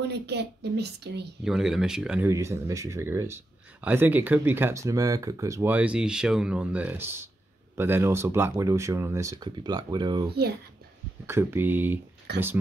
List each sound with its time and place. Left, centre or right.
0.1 s a woman's voice: right
1.4 s speech: centre
11.2 s speech: centre
12.3 s a woman's voice: right